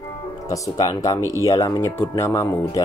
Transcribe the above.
Kesukaan kami ialah menyebut namamu dan